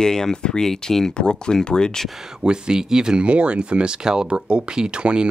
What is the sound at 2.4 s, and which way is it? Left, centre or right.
Speech, right.